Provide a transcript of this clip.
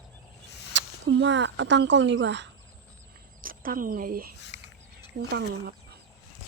ผมว่าเอาตั้งกล้องดีกว่า ตั้งตรงไหนดี ต้องตั้งนะครับ